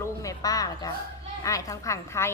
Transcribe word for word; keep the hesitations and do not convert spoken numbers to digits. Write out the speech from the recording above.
ลุงแม่ป้าแล้วก็อ้ายทั้งฝั่งไทย.